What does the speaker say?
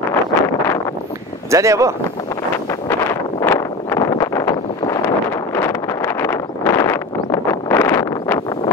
जाने अब।